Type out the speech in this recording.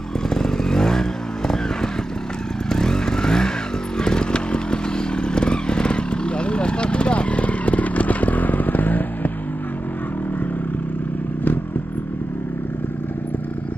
Dura, dura, está dura.